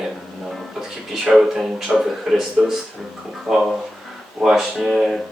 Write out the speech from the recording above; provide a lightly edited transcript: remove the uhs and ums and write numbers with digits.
No, podhipisiowy tęczowy Chrystus, tylko właśnie.